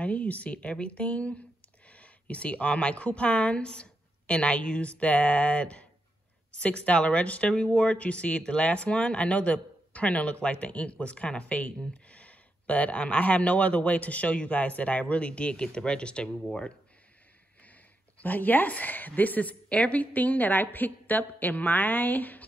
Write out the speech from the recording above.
You see everything. You see all my coupons, and I used that $6 register reward. You see the last one. I know the printer looked like the ink was kind of fading, but I have no other way to show you guys that I really did get the register reward. But yes, this is everything that I picked up in my